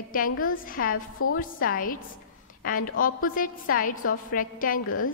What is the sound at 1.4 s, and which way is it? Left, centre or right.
Speech, left.